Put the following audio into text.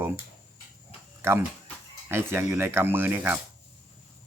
ผม กำ ให้เสียงอยู่ในกำมือนี่ครับ